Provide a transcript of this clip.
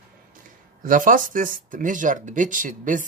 The fastest measured pitched.